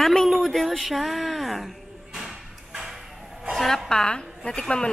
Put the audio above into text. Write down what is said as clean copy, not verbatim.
Ah, may noodle siya. Sarap pa. Natikman mo.